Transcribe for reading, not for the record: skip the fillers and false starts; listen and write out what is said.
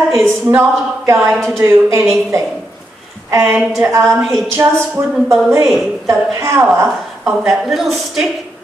Is not going to do anything. And he just wouldn't believe the power of that little stick.